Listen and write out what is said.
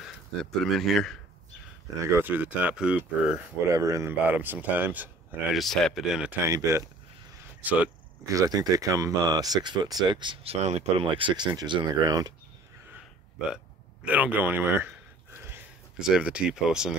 I put them in here, and I go through the top hoop or whatever in the bottom sometimes, and I just tap it in a tiny bit. So, because I think they come 6'6", so I only put them like 6 inches in the ground. But they don't go anywhere because they have the T-posts in the